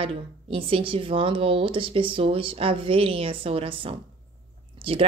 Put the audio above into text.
Incentivando a outras pessoas a verem essa oração. De